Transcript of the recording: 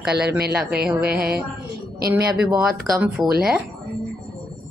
Colour में लगे हुए हैं। इनमें अभी बहुत कम फूल है।